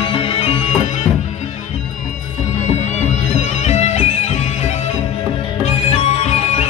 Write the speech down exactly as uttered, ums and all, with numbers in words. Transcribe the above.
(no speech)